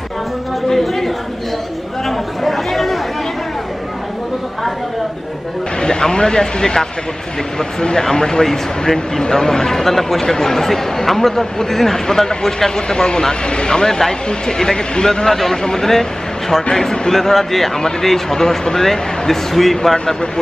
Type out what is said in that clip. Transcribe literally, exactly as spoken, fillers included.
যে আমরা যে আজকে যে কাজটা করছি দেখতে পাচ্ছেন যে আমরা সবাই স্টুডেন্ট টিম, তার আমরা হাসপাতালটা পরিষ্কার করতেছি। আমরা তো আর প্রতিদিন হাসপাতালটা পরিষ্কার করতে পারবো না, আমাদের দায়িত্ব হচ্ছে এটাকে তুলে ধরা, জনসমাজে সরকারের কাছে তুলে ধরা যে আমাদের এই সদর হাসপাতালে যে সুইপার, তারপরে।